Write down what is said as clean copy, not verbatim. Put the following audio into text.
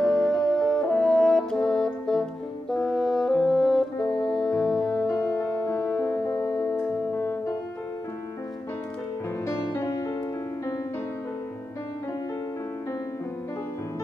(no speech)